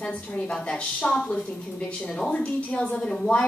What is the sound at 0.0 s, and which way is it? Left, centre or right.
A woman's voice, centre.